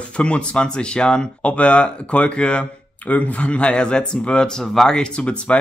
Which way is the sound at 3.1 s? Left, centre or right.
Left.